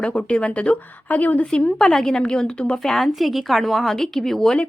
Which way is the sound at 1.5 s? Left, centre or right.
Left.